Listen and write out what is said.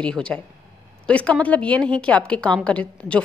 हो जाए। तो इसका मतलब ये नहीं कि आपके काम का जो